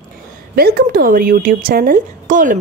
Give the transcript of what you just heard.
Welcome to our YouTube channel Kolam.